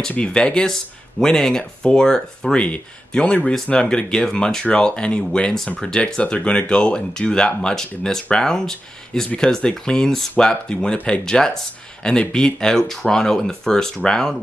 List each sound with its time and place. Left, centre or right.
0.1 s speech: left